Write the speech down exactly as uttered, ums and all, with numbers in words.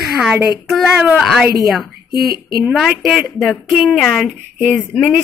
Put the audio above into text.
Had a clever idea. He invited the king and his ministers.